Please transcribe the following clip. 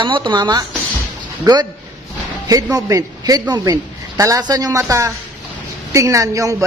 Mo, tumama. Good. Head movement, head movement. Talasan yung mata. Tingnan yung